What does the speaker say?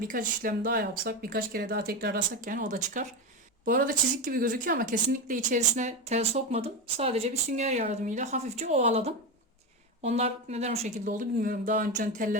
Birkaç işlem daha yapsak, birkaç kere daha tekrarlasak yani o da çıkar. Bu arada çizik gibi gözüküyor ama kesinlikle içerisine tel sokmadım. Sadece bir sünger yardımıyla hafifçe ovaladım. Onlar neden o şekilde oldu bilmiyorum. Daha önceden.